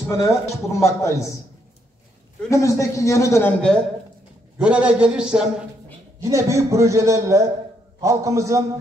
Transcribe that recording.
Kısmını bulunmaktayız. Önümüzdeki yeni dönemde göreve gelirsem yine büyük projelerle halkımızın